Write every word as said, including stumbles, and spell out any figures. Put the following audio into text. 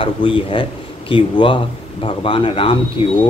हुई है कि वह भगवान राम की ओर।